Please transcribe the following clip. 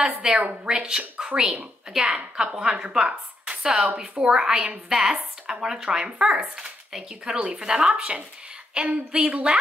Their rich cream. Again, a couple $100. So before I invest, I wanna try them first. Thank you, Caudalie, for that option. And the last